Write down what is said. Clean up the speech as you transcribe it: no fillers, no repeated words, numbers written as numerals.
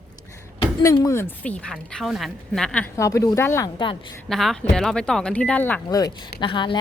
14,000 เท่านั้นนะอ่ะเราไปดูด้านหลังกันนะคะ เดี๋ยวเราไปต่อกันที่ด้านหลังเลยนะคะและ